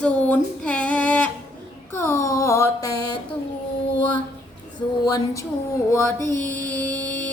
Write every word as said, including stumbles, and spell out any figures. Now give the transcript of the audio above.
สูญแท้ ก็แต่ตัว ส่วนชั่วดี